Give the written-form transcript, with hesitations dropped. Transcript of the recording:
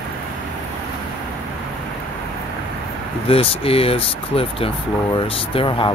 This is Clifton Florist. Their